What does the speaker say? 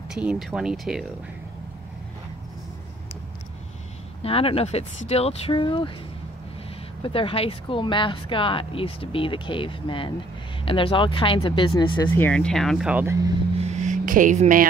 1922. Now, I don't know if it's still true, but their high school mascot used to be the cavemen. And there's all kinds of businesses here in town called Caveman.